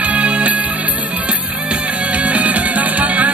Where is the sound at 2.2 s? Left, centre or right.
Right.